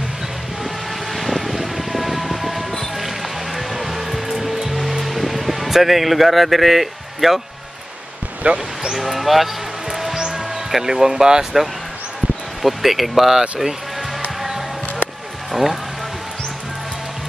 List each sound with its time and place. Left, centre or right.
1.1 s vehicle: centre
3.0 s music: centre
8.4 s speech: right
8.9 s speech: centre
9.8 s music: centre
10.3 s speech: centre
12.6 s speech: centre
15.5 s speech: centre